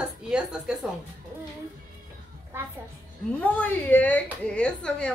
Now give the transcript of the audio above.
¿Y estas qué son? Vasos. Muy bien, eso, mi